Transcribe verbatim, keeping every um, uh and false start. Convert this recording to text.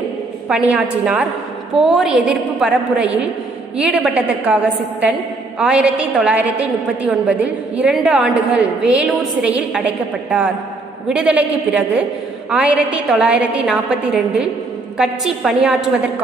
பணியாற்றினார். போர் எதிர்ப்பு பரப்புரையில் ஈடுபட்டதற்காக சித்தன் ஆயிரத்தி தொள்ளாயிரத்தி முப்பத்தி ஒன்பதில் இரண்டு ஆண்டுகள் வேலூர் சிறையில் அடைக்கப்பட்டார். விடுதலைக்கு பிறகு ஆயிரத்தி தொள்ளாயிரத்தி நாற்பத்தி ரெண்டில் கட்சி பணியாற்றுவதற்காக.